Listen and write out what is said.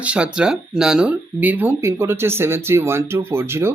Santra, Nanur, Birbhum, pin code হচ্ছে 731240।